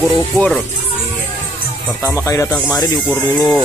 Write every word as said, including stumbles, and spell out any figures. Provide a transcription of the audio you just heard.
Ukur-ukur. Pertama kali datang kemari diukur dulu.